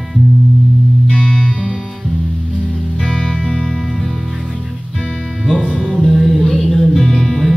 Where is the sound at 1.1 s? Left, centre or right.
Left.